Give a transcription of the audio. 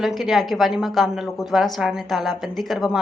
સોલંકીની આગેવાનીમાં ગામના લોકો દ્વારા શાળાને તાલાબંધી કરવામાં.